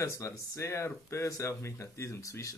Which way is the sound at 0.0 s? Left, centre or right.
Left.